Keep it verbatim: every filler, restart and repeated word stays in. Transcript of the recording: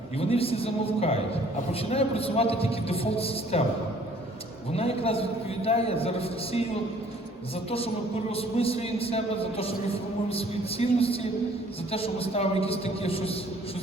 І вони всі замовкають. А починає працювати тільки дефолт-система. Вона якраз відповідає за рефлексію, за те, що ми переосмислюємо себе, за те, що ми формуємо свої цінності, за те, що ми ставимо якісь такі щось, щось.